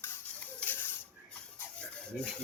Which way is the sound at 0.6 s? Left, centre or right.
Left.